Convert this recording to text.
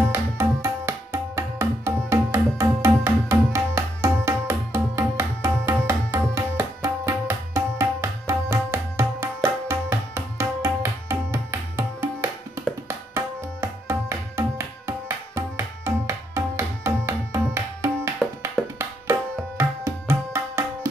(no speech)